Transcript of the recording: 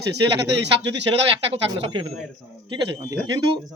সে এলাকাতে এই সাপ যদি ছেড়ে দাও, একটাকেও থাকবে না, সব খেয়ে ফেলবে, ঠিক আছে? কিন্তু।